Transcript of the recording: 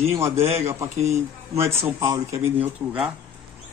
Uma adega, para quem não é de São Paulo e quer vender em outro lugar.